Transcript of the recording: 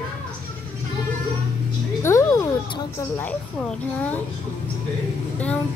Ooh, Toca Life World, huh? Down.